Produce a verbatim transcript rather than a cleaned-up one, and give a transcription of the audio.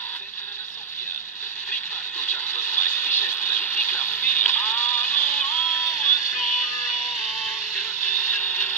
Центъра на София. Рик Бар те очаква с двадесет и шест наливни крафт бири.